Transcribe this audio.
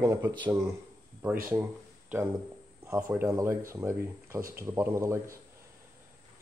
I'm going to put some bracing down halfway down the legs, or maybe closer to the bottom of the legs.